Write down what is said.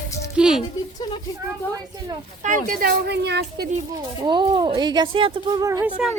কি? কালকে দেওয়া হয়নি, আজকে দিব। ও, এই গাছে এত বড় বড় হয়েছে।